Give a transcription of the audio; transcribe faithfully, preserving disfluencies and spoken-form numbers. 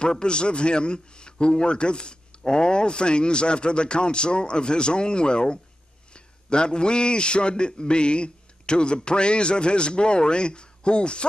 Purpose of him who worketh all things after the counsel of his own will, that we should be to the praise of his glory, who